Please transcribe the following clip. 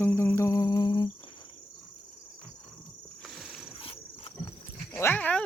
동동동. 와우.